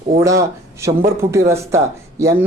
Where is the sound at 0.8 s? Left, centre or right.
Centre.